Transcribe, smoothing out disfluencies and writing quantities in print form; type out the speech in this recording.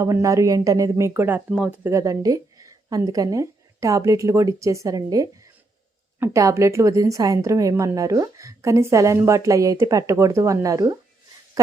ఉన్నారు ఏంటనేది మీకు కూడా అర్థమవుతుంది కదండి. అందుకనే టాబ్లెట్లు కూడా ఇచ్చేసారండి. టాబ్లెట్లు ఉదయం సాయంత్రం ఏమన్నారు, కానీ సెలైన్ బాటిల్ అవి అయితే పెట్టకూడదు అన్నారు.